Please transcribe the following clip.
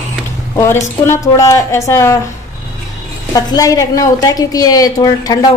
और इसको ना थोड़ा ऐसा पतला ही रखना होता है क्योंकि ये थोड़ा ठंडा।